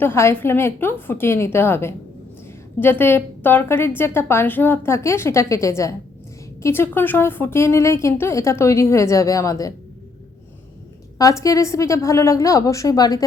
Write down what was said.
High ফ্লেমে একটু ফুটিয়ে নিতে হবে, যাতে তরকারির যে একটা পানসে ভাব থাকে সেটা কেটে যায়। কিছুক্ষণ সময় ফুটিয়ে নিলেই কিন্তু এটা তৈরি হয়ে যাবে আমাদের। আজকের রেসিপিটা ভালো লাগলে অবশ্যই বাড়িতে।